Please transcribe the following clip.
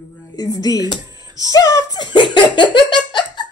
It's D. Shaft.